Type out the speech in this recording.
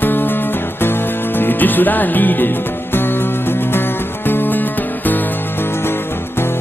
You're just what I needed.